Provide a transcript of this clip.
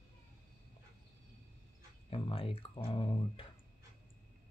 My account.